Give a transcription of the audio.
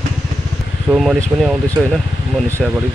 सो मनिष पनि आउँदैछ होइन, मनिष चाहिँ अब अलिक।